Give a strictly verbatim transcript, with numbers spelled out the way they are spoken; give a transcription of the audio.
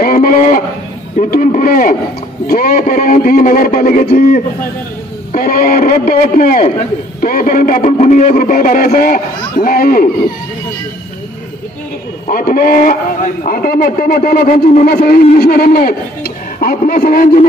त्यामुळं इथून पुढे जोपर्यंत ही नगरपालिकेची करवाढ रद्द होत नाही तोपर्यंत आपण कुणी एक रुपया भरायचा नाही. आपल्या आता मोठ्या मोठ्या लोकांची मुलं सगळी इंग्लिश मिडियमला आहेत. आपल्या सगळ्यांची.